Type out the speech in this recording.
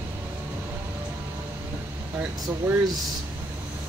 Alright, so where's...